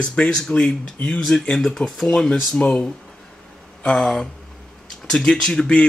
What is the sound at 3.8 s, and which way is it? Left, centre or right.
Speech, centre.